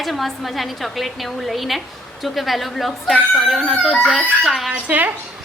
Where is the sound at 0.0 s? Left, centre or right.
Centre.